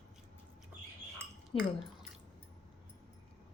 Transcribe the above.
हे बघा.